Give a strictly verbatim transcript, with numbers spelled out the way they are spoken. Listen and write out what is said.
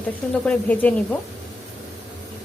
এটা সুন্দর করে ভেজে নিব।